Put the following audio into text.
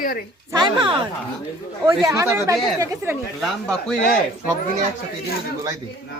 Simon, ওই যে আমি বাইরে গেছিলাম। লম্বা কইরে সবগুলো একসাথে এর মধ্যে গোলাই দে।